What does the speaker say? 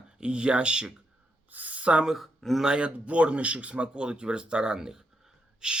Ящик самих найотборніших смаколиків ресторанних.